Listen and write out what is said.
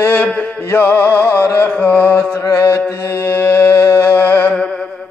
Yâre hasretim.